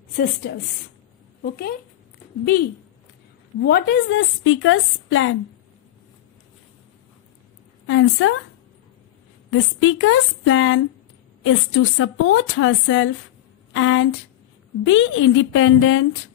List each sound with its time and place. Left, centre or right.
0.2 s a woman's voice: left
3.6 s a woman's voice: left
7.8 s a woman's voice: left
9.5 s a woman's voice: left